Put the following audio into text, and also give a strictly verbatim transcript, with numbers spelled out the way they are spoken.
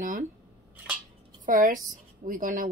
On. First, we're gonna